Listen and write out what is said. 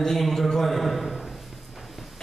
Ndihmë kërkojmë.